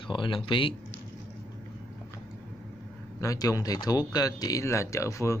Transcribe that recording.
Khỏi lãng phí. Nói chung thì thuốc chỉ là trợ phương.